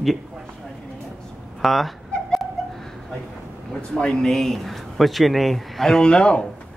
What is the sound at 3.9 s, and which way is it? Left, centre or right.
Speech, centre.